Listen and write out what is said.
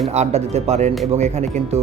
আড্ডা দিতে পারেন এবং এখানে কিন্তু